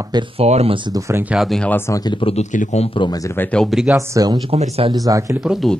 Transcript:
Performance do franqueado em relação àquele produto que ele comprou, mas ele vai ter a obrigação de comercializar aquele produto.